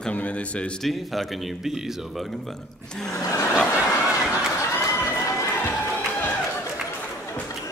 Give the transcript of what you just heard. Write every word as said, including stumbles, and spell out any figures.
Come to me and they say, Steve, how can you be so fucking funny?